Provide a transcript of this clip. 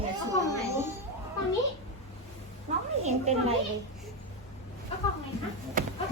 เอากล่องไหนกล่องนี้ น้องไม่เห็นเป็นไรเลย เอากล่องไหนคะ